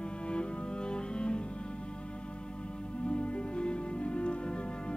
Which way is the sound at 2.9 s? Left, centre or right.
Left.